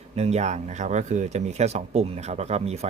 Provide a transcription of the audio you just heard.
หนึ่งอย่างนะครับ ก็คือจะมีแค่ 2 ปุ่มนะครับ แล้วก็มีไฟ